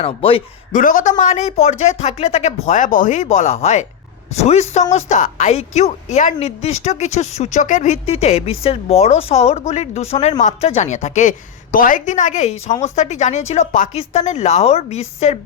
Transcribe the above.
90। গুণগত মান এই পর্যায়ে থাকলে তাকে ভয়াবহই বলা হয়। সুইস সংস্থা আইকিউ এয়ার নির্দিষ্ট কিছু সূচকের ভিত্তিতে বিশ্বের বড় শহরগুলির দূষণের মাত্রা জানিয়ে থাকে। কয়েকদিন আগেই সংস্থাটি জানিয়েছিল, পাকিস্তানের লাহোর বিশ্বের